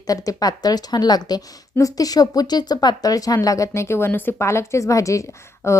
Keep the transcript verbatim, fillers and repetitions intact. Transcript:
तर ते पातळ छान लागते. नुसती शेपूचीच पातळ छान लागत नाही किंवा नुसती पालकचीच भाजी.